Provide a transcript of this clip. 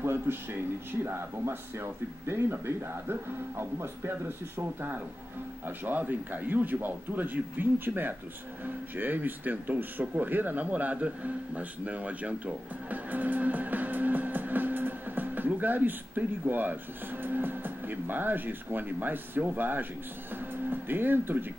Enquanto Shane tirava uma selfie bem na beirada, algumas pedras se soltaram. A jovem caiu de uma altura de 20 metros. James tentou socorrer a namorada, mas não adiantou. Lugares perigosos. Imagens com animais selvagens. Dentro de